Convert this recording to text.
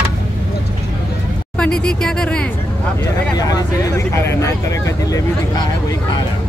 पंडित जी क्या कर रहे हैं? ये बिहारी जलेबी खा रहे हैं, नए तरह का जलेबी दिखा है वही खा रहे हैं।